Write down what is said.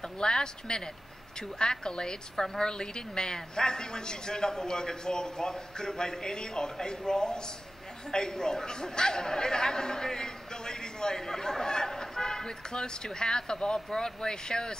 The last minute to accolades from her leading man. Kathy, when she turned up for work at 12 o'clock, could have played any of 8 roles. 8 roles. It happened to be the leading lady. With close to half of all Broadway shows.